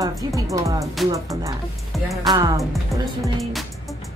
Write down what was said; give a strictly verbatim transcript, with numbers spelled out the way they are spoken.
A few people uh, blew up from that. Yeah. Um, what is her name?